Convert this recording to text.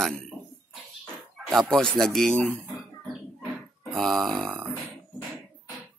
Tapos naging